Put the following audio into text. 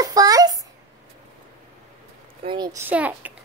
Fuzz? Let me check.